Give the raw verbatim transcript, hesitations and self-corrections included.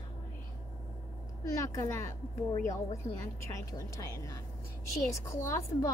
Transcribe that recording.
I'm not gonna bore y'all with me on trying to untie a knot. She has cloth.